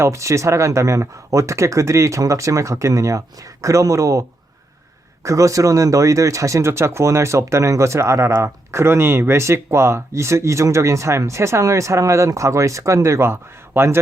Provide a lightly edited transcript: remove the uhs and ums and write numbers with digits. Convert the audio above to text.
없이 살아간다면 어떻게 그들이 경각심을 갖겠느냐. 그러므로 그것으로는 너희들 자신조차 구원할 수 없다는 것을 알아라. 그러니 외식과 이중적인 삶, 세상을 사랑하던 과거의 습관들과 완전히